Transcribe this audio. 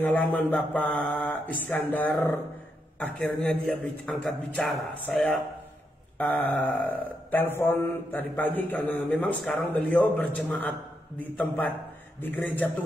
Pengalaman Bapak Iskandar, akhirnya dia angkat bicara. Saya telepon tadi pagi karena memang sekarang beliau berjemaat di tempat di gereja.